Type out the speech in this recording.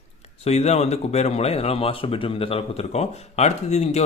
So இதுதான் வந்து குபேர மூலை. அதனால் மாஸ்டர் பெட்ரூம் இந்த இடத்துல கொடுத்துருக்கோம். அடுத்தது இங்கே.